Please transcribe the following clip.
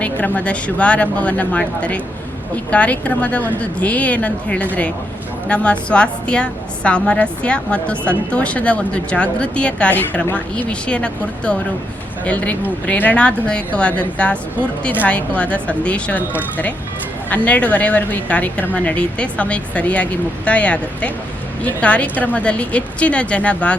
ಕಾರ್ಯಕ್ರಮದ ಶುಭಾರಂಭವನ್ನು ಮಾಡ್ತಾರೆ. ಈ ಕಾರ್ಯಕ್ರಮದ ಒಂದು ಧ್ಯೇಯ ಏನಂತ ಹೇಳಿದ್ರೆ, ನಮ್ಮ ಸ್ವಾಸ್ಥ್ಯ, ಸಾಮರಸ್ಯ ಮತ್ತು ಸಂತೋಷದ ಒಂದು ಜಾಗೃತಿಯ ಕಾರ್ಯಕ್ರಮ. ಈ ವಿಷಯನ ಕುರಿತು ಅವರು ಎಲ್ರಿಗೂ ಪ್ರೇರಣಾದಾಯಕವಾದಂತಹ, ಸ್ಫೂರ್ತಿದಾಯಕವಾದ ಸಂದೇಶವನ್ನು ಕೊಡ್ತಾರೆ. 12:30ವರೆಗೂ ಈ ಕಾರ್ಯಕ್ರಮ ನಡೆಯುತ್ತೆ. ಸಮಯಕ್ಕೆ ಸರಿಯಾಗಿ ಮುಕ್ತಾಯ ಆಗುತ್ತೆ. ಈ ಕಾರ್ಯಕ್ರಮದಲ್ಲಿ ಹೆಚ್ಚಿನ ಜನ.